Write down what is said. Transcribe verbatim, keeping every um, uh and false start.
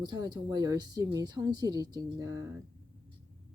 영상을 정말 열심히 성실히 찍는.